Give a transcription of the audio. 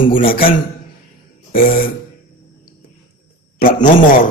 Menggunakan plat nomor.